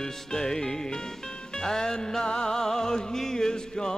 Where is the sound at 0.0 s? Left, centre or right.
Centre.